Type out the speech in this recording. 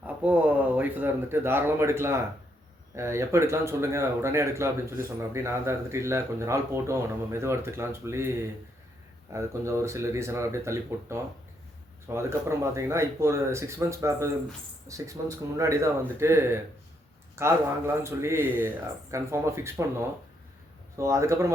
அப்போது ஒய்ஃப் தான் இருந்துட்டு தாராளமாக எடுக்கலாம், எப்போ எடுக்கலாம்னு சொல்லுங்கள், உடனே எடுக்கலாம் அப்படின்னு சொல்லி சொன்னோம். அப்படி நான் தான் இருந்துட்டு இல்லை கொஞ்ச நாள் போட்டோம், நம்ம மெதுவாக எடுத்துக்கலாம்னு சொல்லி அது கொஞ்சம் ஒரு சில ரீசனால் அப்படியே தள்ளி போட்டோம். ஸோ அதுக்கப்புறம் பார்த்தீங்கன்னா இப்போ ஒரு 6 மந்த்ஸ் பேக், 6 மந்த்ஸ்க்கு முன்னாடி தான் வந்துட்டு கார் வாங்கலாம்னு சொல்லி கன்ஃபார்மாக ஃபிக்ஸ் பண்ணோம். ஸோ அதுக்கப்புறம்.